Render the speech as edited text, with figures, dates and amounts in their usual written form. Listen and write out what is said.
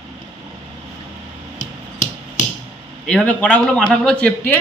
এইভাবে কড়াগুলো মাথাগুলো চেপটে।